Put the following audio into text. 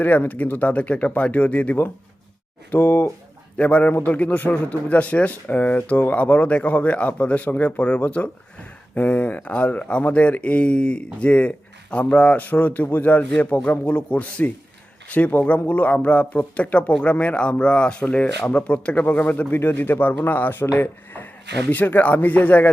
আমি কিন্তু তাদেরকে একটা পার্টিও দিয়ে দিব। তো এবারের মতো কিন্তু সরস্বতী পূজা শেষ। তো আবারও দেখা হবে আপনাদের সঙ্গে পরের বছর। আর আমাদের এই যে আমরা সরস্বতী পূজার যে প্রোগ্রামগুলো করছি, সেই প্রোগ্রামগুলো আমরা প্রত্যেকটা প্রোগ্রামের আমরা প্রত্যেকটা প্রোগ্রামে তো ভিডিও দিতে পারবো না আসলে। বিশেষ করে আমি যে জায়গায়।